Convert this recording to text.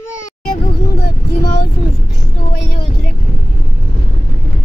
Бүгінгі демалысымыз күшті ойнап отыр.